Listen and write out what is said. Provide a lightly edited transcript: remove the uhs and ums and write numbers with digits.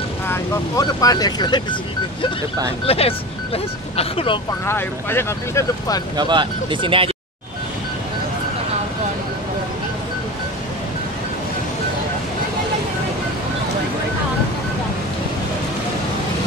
Hai. Oh, depan ya, kira di sini. Depan. Les, aku numpang hai, rupanya ngambilnya depan. Nggak apa, di sini aja.